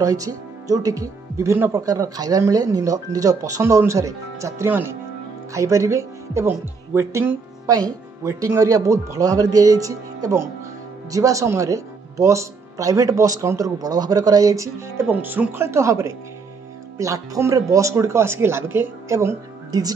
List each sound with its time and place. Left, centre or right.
0.0 s speech: centre